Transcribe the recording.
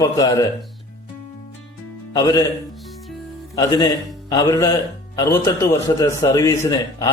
ചെറുപ്പക്കാര് അവര് അതിനെ അവരുടെ 68 വർഷത്തെ സർവീസിനെ.